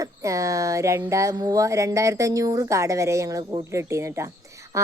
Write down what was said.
2500 കാട വരെ ഞങ്ങൾ കൂട്ടിലിട്ടിരുന്നു കേട്ടോ.